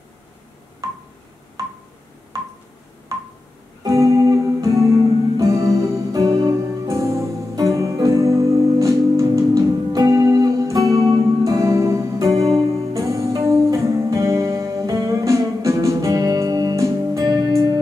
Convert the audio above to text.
(no speech)